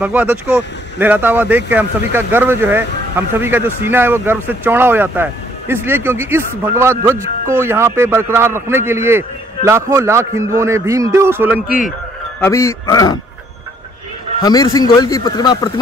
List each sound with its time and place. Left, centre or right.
0.0 s speech: centre
11.6 s speech: left
12.4 s a man's voice: centre
14.4 s a man's voice: centre